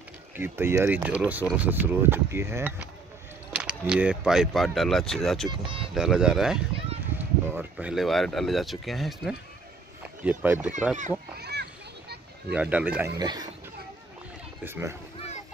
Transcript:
की तैयारी ज़ोरों शोरों से शुरू हो चुकी है। ये पाइप आज डाला जा रहा है और पहले वायर डाले जा चुके हैं इसमें। ये पाइप दिख रहा है आपको, ये आज डाले जाएंगे इसमें।